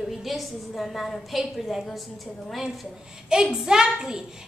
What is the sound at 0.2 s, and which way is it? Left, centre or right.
A woman's voice, centre.